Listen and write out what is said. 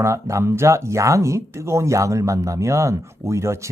그러나 남자 양이 뜨거운 양을 만나면 오히려.